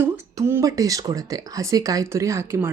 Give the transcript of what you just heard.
ಇದು ತುಂಬ ಟೇಸ್ಟ್ ಕೊಡುತ್ತೆ. ಹಸಿ ಕಾಯಿ ತುರಿ ಹಾಕಿ.